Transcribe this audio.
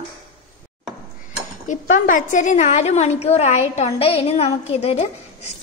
ഇപ്പം പച്ചരി 4 മണിക്കൂറായിട്ടുണ്ട്. ഇനി നമുക്കിതൊരു